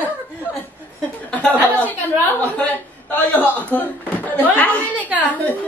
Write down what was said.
Ano second round? Toyo. Toyo, pumili ka.